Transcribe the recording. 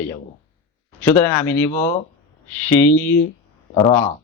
যাব। সুতরাং আমি নিব শি র।